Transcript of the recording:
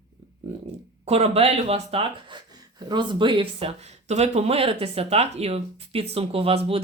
Корабель у вас, так, розбився, то ви помиритеся, так, і в підсумку у вас буде.